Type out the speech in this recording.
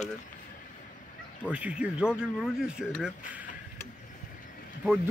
Po shyqyr Zoti më ruajti se vetë. Po.